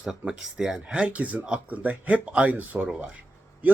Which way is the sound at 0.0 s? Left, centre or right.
Centre.